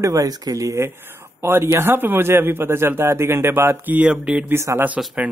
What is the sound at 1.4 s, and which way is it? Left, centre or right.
Speech, right.